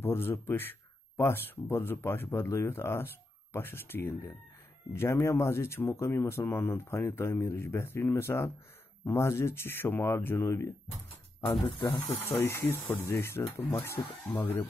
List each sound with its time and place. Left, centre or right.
0.0 s speech: left
12.3 s speech: left